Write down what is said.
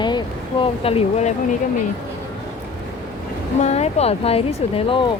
พวกตะหลิวอะไรพวกนี้ก็มี ไม้ปลอดภัยที่สุดในโลก